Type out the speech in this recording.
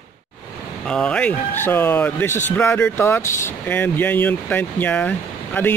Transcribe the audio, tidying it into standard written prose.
Okay, so this is Brother Tots and yan yung tent niya. Ano?